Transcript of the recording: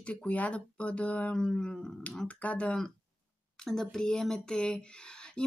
Коя да приемете.